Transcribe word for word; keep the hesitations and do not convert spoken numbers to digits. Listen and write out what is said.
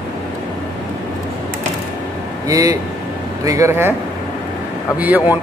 ये ट्रिगर है, अभी ये ऑन।